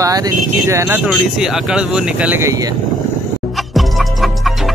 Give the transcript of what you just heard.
बार इनकी जो है ना थोड़ी सी अकड़ वो निकल गई है।